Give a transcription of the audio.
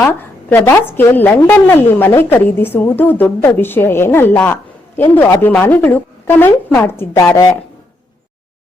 ಪ್ರಭಾಸ್ಗೆ ಲಂಡನ್ನಲ್ಲಿ ಮನೆ ಖರೀದಿಸುವುದು ದೊಡ್ಡ ವಿಷಯ ಏನಲ್ಲ ಎಂದು ಅಭಿಮಾನಿಗಳು ಕಮೆಂಟ್ ಮಾಡ್ತಿದ್ದಾರೆ.